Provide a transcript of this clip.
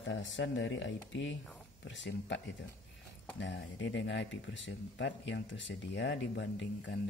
Batasan dari IP versi 4 itu. Nah, jadi dengan IP versi 4 yang tersedia dibandingkan.